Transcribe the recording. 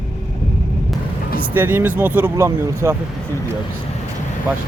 İstediğimiz motoru bulamıyoruz. Trafik bitirdi ya bizi. Başka.